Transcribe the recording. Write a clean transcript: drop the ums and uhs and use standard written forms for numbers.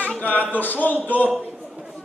А дошел до.